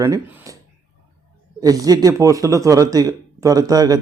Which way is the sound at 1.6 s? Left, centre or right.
Right.